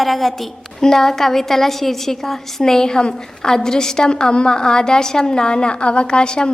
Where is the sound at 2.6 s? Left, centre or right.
Left.